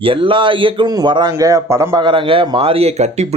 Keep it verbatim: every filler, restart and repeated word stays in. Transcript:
எல்லா இயக்கமும் வராங்க, படம் பார்க்குறாங்க, மாரியை கட்டி.